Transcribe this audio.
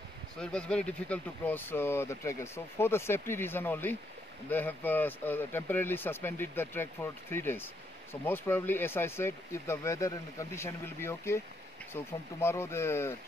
So it was very difficult to cross the trek. So for the safety reason only, they have temporarily suspended the trek for 3 days. So most probably, as I said, if the weather and the condition will be okay, so from tomorrow the